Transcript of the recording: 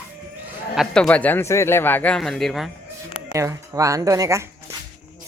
આજ તો ભજન છે એટલે વાઘા મંદિરમાં. વાંધો ને કા.